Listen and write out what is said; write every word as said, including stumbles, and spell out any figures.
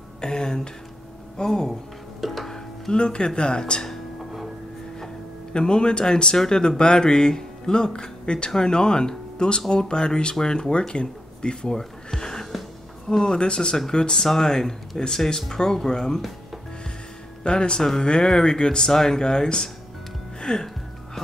And oh, look at that. The moment I inserted the battery, look, it turned on. Those old batteries weren't working before. Oh, this is a good sign. It says program. That is a very good sign, guys.